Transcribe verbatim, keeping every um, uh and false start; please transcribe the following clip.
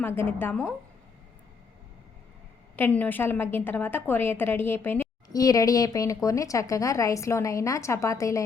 మగ్గనిద్దాము. రెండు నిమిషాలు మగ్గిన తర్వాత కూర అయితే రెడీ అయిపోయింది. ఈ రెడీ అయిపోయిన కూరని చక్కగా రైస్లోనైనా చపాతీలో.